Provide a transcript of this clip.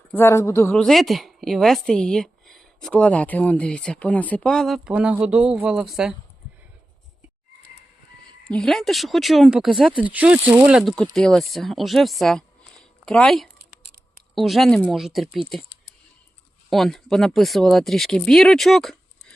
Зараз буду грузити і вести її складати. Вон, дивіться, понасипала, понагодовувала все. І гляньте, що хочу вам показати, до чого ця Оля докотилася. Уже все. Край уже не можу терпіти. Он, понаписувала трішки бірочок.